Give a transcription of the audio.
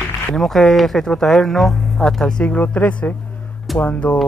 Tenemos que retrotraernos hasta el siglo XIII, cuando